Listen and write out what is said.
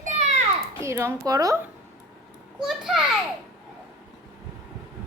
কি রং করো? কোথায়?